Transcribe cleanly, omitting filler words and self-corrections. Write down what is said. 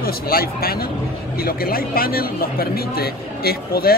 Es Live Panel, y lo que Live Panel nos permite es poder